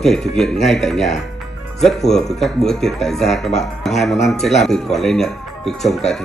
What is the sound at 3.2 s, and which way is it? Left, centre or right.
Speech, left.